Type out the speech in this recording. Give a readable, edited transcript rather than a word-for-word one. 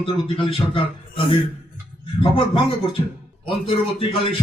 অন্তর্বর্তীকালীন সরকার তাদের শপথ ভঙ্গ করছেন। অন্তর্বর্তীকালীন।